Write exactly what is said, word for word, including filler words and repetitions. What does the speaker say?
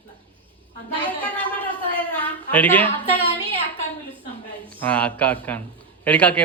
ఎడికి? అత్త కానీ అక్క అని పిలుస్తాం గైస్. ఆ, అక్క అక్క అని. ఎడికి అక్క.